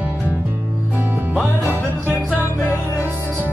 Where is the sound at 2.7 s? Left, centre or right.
Right.